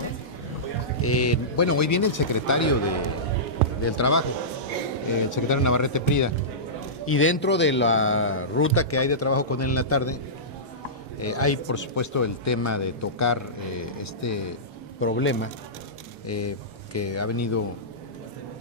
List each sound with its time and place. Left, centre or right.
1.0 s a man's voice: left
5.3 s a man's voice: left